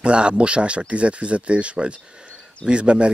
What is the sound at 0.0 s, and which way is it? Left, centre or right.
Speech, right.